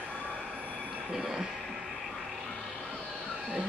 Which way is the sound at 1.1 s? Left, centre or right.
Centre.